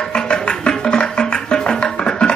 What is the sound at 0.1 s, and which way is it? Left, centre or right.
Music, left.